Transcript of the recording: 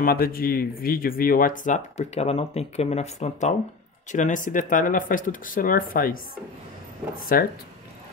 Chamada de vídeo via WhatsApp, porque ela não tem câmera frontal. Tirando esse detalhe, ela faz tudo que o celular faz, certo?